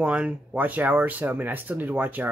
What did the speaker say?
Watch hours, so I mean, I still need to watch hours.